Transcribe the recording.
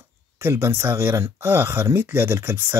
كلبا صغيرا آخر مثل هذا الكلب.